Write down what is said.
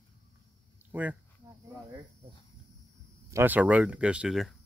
Where? Right there. Oh, that's our road that goes through there.